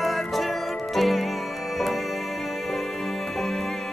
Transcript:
Too deep.